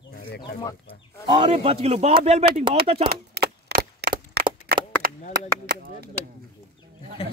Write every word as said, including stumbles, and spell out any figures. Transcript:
अरे बच गेलो, वाह बेल बैटिंग बहुत अच्छा।